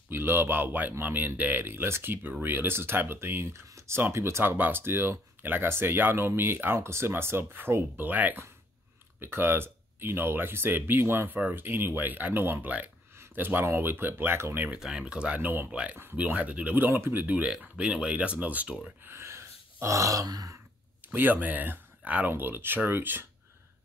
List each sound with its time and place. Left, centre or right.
0.1 s speech: right
3.6 s a sound: right
4.1 s speech: right
14.8 s speech: centre; by 15.7 s right
15.7 s speech: centre
16.0 s speech: right
17.4 s speech: centre
19.0 s gasp: right
21.1 s speech: right